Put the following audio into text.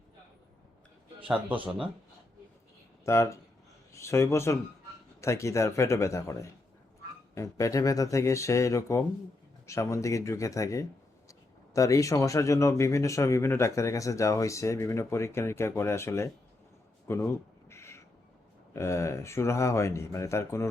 7 বছর না, তার 6 বছর থাকি তার পেটে ব্যথা করে। পেটে ব্যথা থেকে সে এরকম সামন দিকে ঝুঁকে থাকে। তার এই সমস্যার জন্য বিভিন্ন সময় বিভিন্ন ডাক্তারের কাছে যাওয়া হয়েছে, বিভিন্ন পরীক্ষা নিরীক্ষা করে আসলে কোনো সুরাহা হয়নি, মানে তার কোনো।